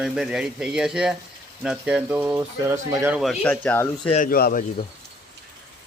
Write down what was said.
Ready થઈ ગયા છે અને અત્યારે તો સરસ મજાનો વરસાદ ચાલુ છે. જો આ બાજુ તો.